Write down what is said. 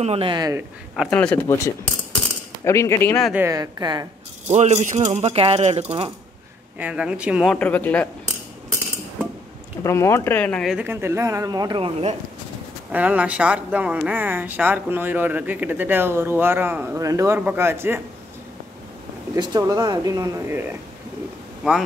இன்னொன்று அடுத்த நாள் செத்து போச்சு. எப்படின்னு கேட்டிங்கன்னா, அது கோல்டு ஃபிஷ்க்குலாம் ரொம்ப கேர் எடுக்கணும். என் தங்கச்சி மோட்ரு வைக்கல. அப்புறம் மோட்ரு நாங்கள் எதுக்குன்னு தெரியல, அதனால் மோட்ரு வாங்கலை. அதனால் நான் ஷார்க் தான் வாங்கினேன். ஷார்க் இன்னும் உயிரோடு இருக்குது. கிட்டத்தட்ட ஒரு வாரம், 2 வாரம் பக்கம் ஆச்சு. ஜஸ்ட் அவ்வளோதான். அப்படின்னு ஒன்று வாங்க.